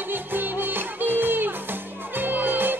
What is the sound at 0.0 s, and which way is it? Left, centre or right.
Music, right.